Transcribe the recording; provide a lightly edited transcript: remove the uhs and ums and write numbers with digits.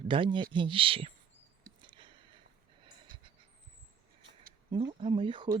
Завдання інші. Ну, а ми ходимо.